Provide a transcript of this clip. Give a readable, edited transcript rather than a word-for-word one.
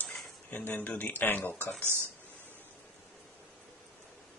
And then do the angle cuts.